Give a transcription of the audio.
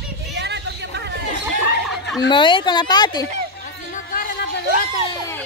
Me voy a ir con la Pati. Así no corre la pelota.